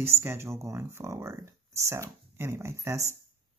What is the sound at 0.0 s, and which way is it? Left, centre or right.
Speech, right.